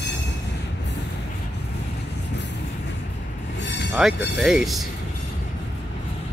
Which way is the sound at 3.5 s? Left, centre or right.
Left.